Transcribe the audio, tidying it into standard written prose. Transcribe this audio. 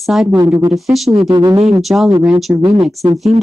Sidewinder would officially be renamed Jolly Rancher Remix and themed.